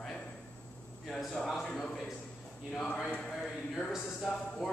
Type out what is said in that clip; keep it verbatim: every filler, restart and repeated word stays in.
Right? Yeah, so how's your no face? You know, are you, are you nervous and stuff? Or